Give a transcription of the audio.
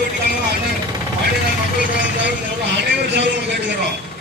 அண்ணன் பாண்டியனார் மக்கள் கழகம் சார்பில் அனைவர் சார்பும் கேட்டுக்கிறோம்.